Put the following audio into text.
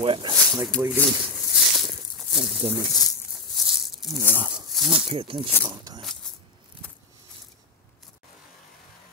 Wet, like what are you doing? That's dummy. Oh well, I don't pay attention all the time.